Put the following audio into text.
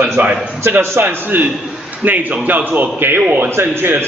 算出来，这个算是那种叫做给我正确的。